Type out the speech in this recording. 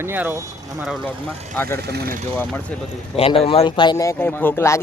બન્યા રહો અમારા વ્લોગમાં, આગળ તમને જોવા મળશે બધું. એને ઉમંગભાઈને કઈ ભૂખ લાગી.